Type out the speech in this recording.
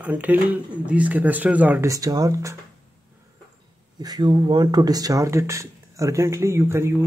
Until these capacitors are discharged, if you want to discharge it urgently, you can use.